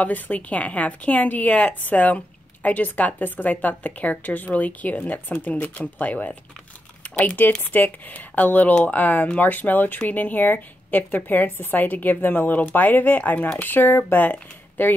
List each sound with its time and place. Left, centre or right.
0.0 s a woman's voice: left
7.0 s typing: left
7.7 s speech: left